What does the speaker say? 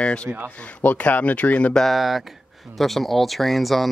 Some little cabinetry in the back. Throw some all-terrains on.